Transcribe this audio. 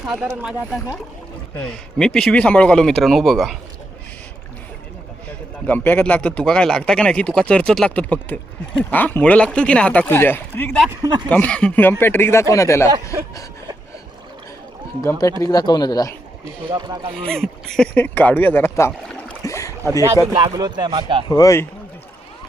साधारण माझ्या हातात. मी पिशवी सांभाळू आलो मित्रांनो, बघा. गंप्यागत लागतात तुका काय लागता का नाही की तुका चर्चत लागतात फक्त? हा, मुळं लागतात की नाही हातात तुझ्या? ट्रिक दाखव ना. गंप्या ट्रिक दाखव ना त्याला. गंप्या ट्रिक दाखव ना त्याला. काढूया जरा, थांब आधी. अजून लागलोच नाही माका. होय.